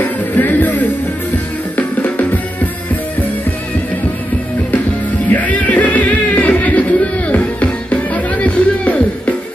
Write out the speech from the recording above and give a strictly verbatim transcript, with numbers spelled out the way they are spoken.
Yeah, yeah, yeah. Yeah, yeah, yeah.